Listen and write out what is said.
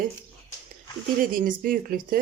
Dilediğiniz büyüklükte.